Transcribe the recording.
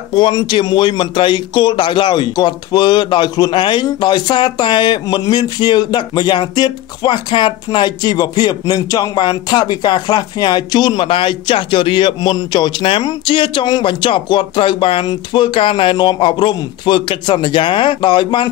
ព័ន្ធជាមួយមន្ត្រីគោលដៅឡើយគាត់ធ្វើដោយខ្លួនឯងដោយសារតែមិនមានភ្ញៀវដឹកម្យ៉ាងទៀតខ្វះខាតផ្នែកជីវភាពនិងចង់បានថវិកាខ្លះផ្ញើជូនម្ដាយចាស់ជរាមុនចូលឆ្នាំជាចុងបញ្ចប់គាត់ត្រូវបានធ្វើការណែនាំអប់រំធ្វើកិច្ចសន្យាដោយបាន។